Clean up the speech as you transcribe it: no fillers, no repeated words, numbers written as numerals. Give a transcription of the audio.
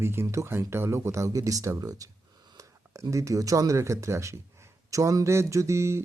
কিন্তু খানিকটা হলেও কোথাও গিয়ে ডিস্টার্ব রয়েছে। দ্বিতীয়, চন্দ্রের ক্ষেত্রে আসি। চন্দ্রের যদি